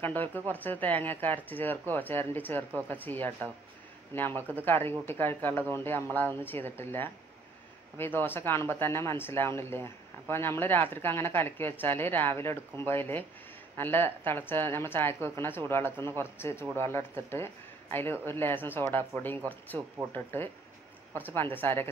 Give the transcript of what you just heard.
കണ്ടവർക്ക് കുറച്ച് തേങ്ങയൊക്കെ അരച്ച് ചേർക്കുകയോ ചേരണ്ടി ചേർക്കുകയോ ഒക്കെ ചെയ്യാം കേട്ടോ. പിന്നെ നമ്മൾക്കിത് കറി കൂട്ടി കഴിക്കാനുള്ളത് കൊണ്ട് നമ്മളതൊന്നും ചെയ്തിട്ടില്ല. അപ്പോൾ ഈ ദോശ കാണുമ്പോൾ തന്നെ മനസ്സിലാവണില്ലേ. അപ്പോൾ നമ്മൾ രാത്രിക്ക് അങ്ങനെ കലക്കി വെച്ചാൽ രാവിലെ എടുക്കുമ്പോൾ അതിൽ നല്ല തിളച്ച നമ്മൾ ചായക്ക് വെക്കുന്ന ചൂടുവെള്ളത്തിൽ നിന്ന് കുറച്ച് ചൂടുവെള്ളം എടുത്തിട്ട് അതിൽ ഒരു ലേശം സോഡാപ്പൊടിയും കുറച്ച് ഉപ്പിട്ടിട്ട് കുറച്ച് പഞ്ചസാരയൊക്കെ.